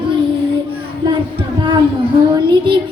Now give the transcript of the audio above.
മർത്തബ മഹോനിധി.